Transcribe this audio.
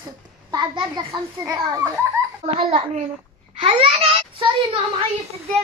بعد بدها 5 دقايق. هلا نامت، هلا نامت. Sorry انه عم عيط قدام.